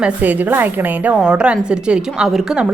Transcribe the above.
മെസ്സേജുകൾ അയക്കണതിന്റെ ഓർഡർ അനുസരിച്ചായിരിക്കും അവർക്ക് നമ്മൾ.